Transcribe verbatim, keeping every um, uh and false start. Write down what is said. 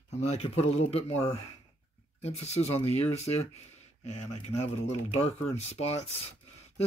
And then I can put a little bit more emphasis on the ears there, and I can have it a little darker in spots.